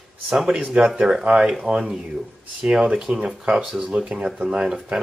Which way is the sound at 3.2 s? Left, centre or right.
Right.